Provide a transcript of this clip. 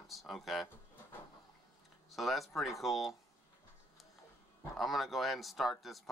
Okay. So that's pretty cool. I'm going to go ahead and start this.